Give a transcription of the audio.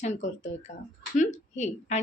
करतोय का? हे आणि.